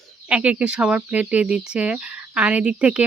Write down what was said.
একে একে সবার প্লেটে দিচ্ছে। আর এদিক থেকে।